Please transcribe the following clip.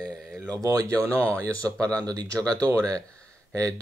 Lo voglia o no, io sto parlando di giocatore.